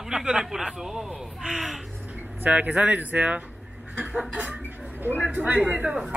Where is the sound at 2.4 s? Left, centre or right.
Right.